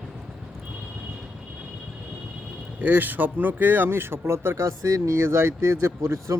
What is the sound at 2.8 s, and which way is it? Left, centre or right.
Speech, right.